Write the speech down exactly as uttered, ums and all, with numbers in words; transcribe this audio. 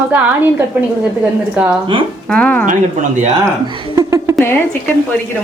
Onion cut பண்ணி கொடுக்கறதுக்கு வந்திருக்கா. ம்? ஆ. ஆனியன் கட் பண்ண வந்தியா? சிக்கன் பொரிக்கிற.